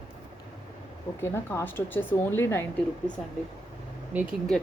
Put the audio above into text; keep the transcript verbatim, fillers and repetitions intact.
ఓకేనా? కాస్ట్ వచ్చేసి only ninety rupees అండి. మీకు ఇంకె.